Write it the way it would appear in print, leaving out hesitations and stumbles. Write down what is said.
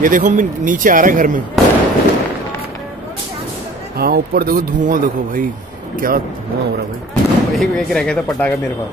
ये देखो नीचे आ रहा है घर में। हाँ ऊपर देखो धुआं, देखो भाई क्या धुआं हो रहा है भाई। एक रह गया था पटाखा मेरे पास।